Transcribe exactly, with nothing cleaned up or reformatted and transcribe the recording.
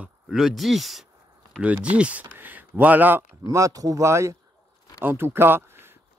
Le dix, le dix, voilà ma trouvaille. En tout cas,